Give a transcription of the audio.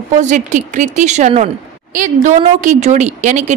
Opposite थी कृति सनोन। ये दोनों की जोड़ी यानी कि